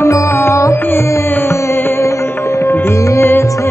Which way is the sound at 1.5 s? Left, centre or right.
Left.